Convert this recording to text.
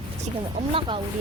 지금 엄마가 우리.